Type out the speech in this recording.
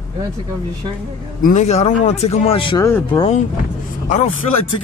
You want to take off your shirt, nigga? Nigga, I don't want to take off my shirt, bro. I don't feel like taking.